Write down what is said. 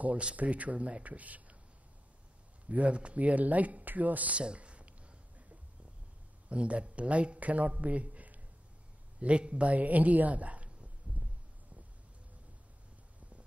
Called spiritual matters. You have to be a light to yourself, and that light cannot be lit by any other.